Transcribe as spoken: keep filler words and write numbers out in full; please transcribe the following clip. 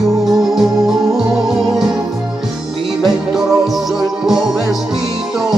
Divento rosso il tuo vestito.